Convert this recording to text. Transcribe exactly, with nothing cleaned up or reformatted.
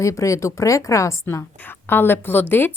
Гібриду прекрасна, але плоди.